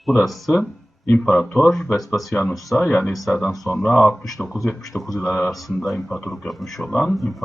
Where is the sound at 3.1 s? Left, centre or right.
Centre.